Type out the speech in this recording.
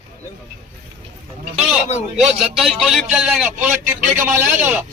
वो 27 गोली में चल जाएगा, पूरा टिपके का माल है दादा।